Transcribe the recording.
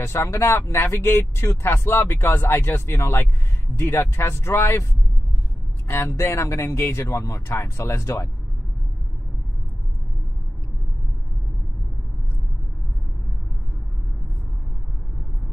So I'm gonna navigate to Tesla because I just, you know, like did a test drive, and then I'm gonna engage it one more time. So let's do it.